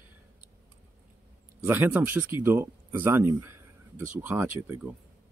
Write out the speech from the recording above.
Zachęcam wszystkich do, zanim wysłuchacie tego